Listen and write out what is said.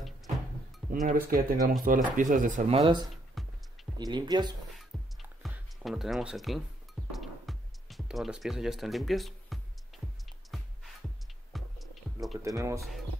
Una vez que ya tengamos todas las piezas desarmadas y limpias, como tenemos aquí, todas las piezas ya están limpias. Lo que tenemos